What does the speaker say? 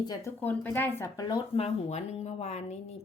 จะทุกคนไปได้สับปะรดมาหัวหนึ่งเมื่อวานนี้นี่